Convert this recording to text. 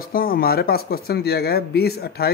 दोस्तों हमारे पास क्वेश्चन दिया गया है 20, 28।